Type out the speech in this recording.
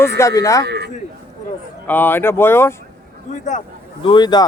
গাবি না? এটা বয়স দুই দাঁত।